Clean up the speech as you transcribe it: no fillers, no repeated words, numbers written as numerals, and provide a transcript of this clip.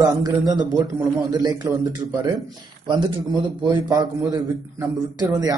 அங்கிருந்து அந்த போட் மூலமா வந்து லேக்ல வந்துட்டு இருப்பாரு. வந்துட்டு இருக்கும்போது போய் பார்க்கும்போது நம்ம விக்டர் வந்து.